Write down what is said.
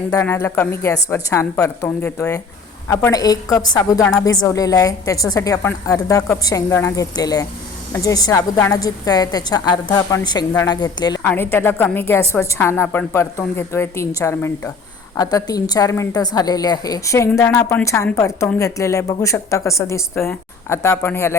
शेंगदाण्याला कमी गॅसवर छान परतवून घेतोय. आपण 1 कप साबुदाणा भिजवलेला आहे, त्याच्यासाठी आपण अर्धा कप शेंगदाणा घेतलेला आहे. म्हणजे साबुदाणा जितका आहे त्याच्या अर्धा आपण शेंगदाणा घेतलेला आणि त्याला कमी गॅसवर छान आपण परतून घेतोय 3-4 मिनटं. आता 3-4 मिनटं झालेले आहे. शेंगदाणा आपण छान परतवून घेतलेला आहे, बघू शकता कसं दिसतोय. आता आपण ह्याला